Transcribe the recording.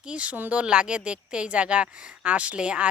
কি সুন্দর লাগে দেখতে এই জায়গা আসলে। আর।